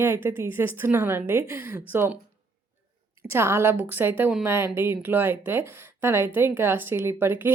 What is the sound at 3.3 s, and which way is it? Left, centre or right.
A woman's voice, right.